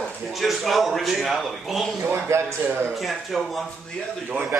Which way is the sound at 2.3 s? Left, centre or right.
Right.